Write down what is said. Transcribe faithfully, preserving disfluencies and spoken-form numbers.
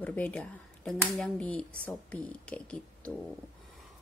Berbeda dengan yang di Shopee kayak gitu.